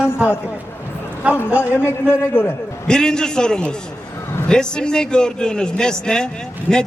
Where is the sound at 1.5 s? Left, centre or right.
Left.